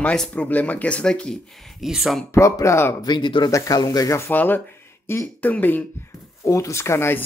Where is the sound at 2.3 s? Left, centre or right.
Left.